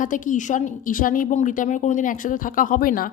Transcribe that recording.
কি ঈশানী এবং রিতমের কোনোদিন একসাথে থাকা হবে না?